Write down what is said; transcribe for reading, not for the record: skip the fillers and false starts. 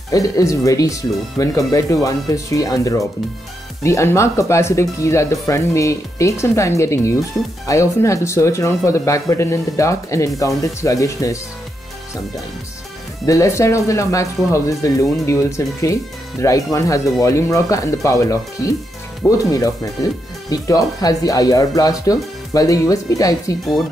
It is very slow when compared to OnePlus 3 and the Robin. The unmarked capacitive keys at the front may take some time getting used to. I often had to search around for the back button in the dark and encountered sluggishness sometimes. The left side of the Love Max Pro houses the lone dual SIM tray. The right one has the volume rocker and the power lock key, both made of metal. The top has the IR blaster, while the USB Type-C port